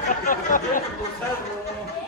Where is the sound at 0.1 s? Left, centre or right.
Left.